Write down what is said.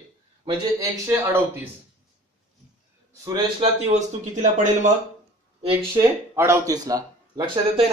म्हणजे 138. सुरेशला ती वस्तू कितीला पडेल मग? 138 ला. लक्षात येतंय?